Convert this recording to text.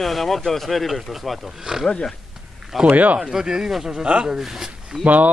Namotao sve ribe što shvatao. Ko ja? To ti je jedino što ribe vidi. Ma.